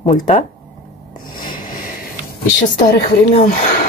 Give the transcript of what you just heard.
Мульта. Еще старых времен.